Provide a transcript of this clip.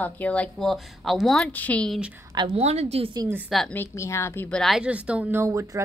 You're like, well, I want change. I want to do things that make me happy, but I just don't know what direction.